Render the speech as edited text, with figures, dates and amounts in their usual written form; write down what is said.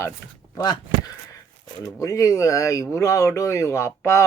அப்பா, ஒன்று புரிஞ்சுங்க, இவரும் ஆகட்டும் இவங்க அப்பா.